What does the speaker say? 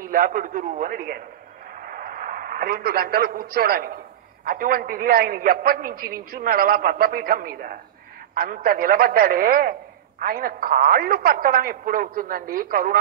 ఇలా పెడుతురు అని అడిగాను. 2 గంటలు కూర్చోవడానికి. అటువంటిది ఆయన ఎప్పటి నుంచి నించున్నాడు అలా పద్మపీఠం మీద అంత నిలబడ్డాడే. ఆయన కాళ్ళు పట్టడం ఎప్పుడవుతుందండి? కరుణ.